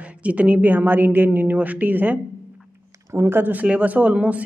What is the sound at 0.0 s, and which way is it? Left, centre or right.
A woman's voice, right.